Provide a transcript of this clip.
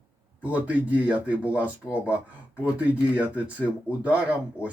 Протидіяти, була спроба протидіяти цим ударам. Ось.